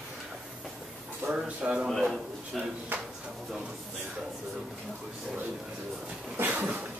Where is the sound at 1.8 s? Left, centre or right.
Centre.